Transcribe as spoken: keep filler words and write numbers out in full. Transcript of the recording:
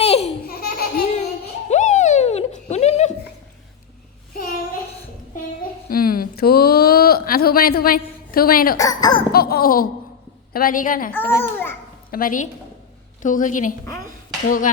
อืมถูอ่ะถูไหมถูไหมถูไหมลูกโอ้โอ้โอ้สบายดีก่อนนะสบาย สบายดี ถูคือกินนี่ ถูก่อน.